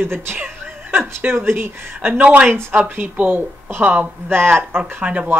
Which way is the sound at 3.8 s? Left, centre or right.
Right.